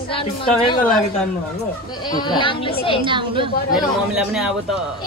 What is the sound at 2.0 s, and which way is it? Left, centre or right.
Speech, centre.